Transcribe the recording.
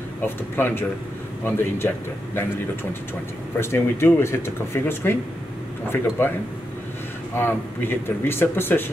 Of the plunger on the injector, Nanolito 2020. First thing we do is hit the configure screen, configure button. We hit the reset position.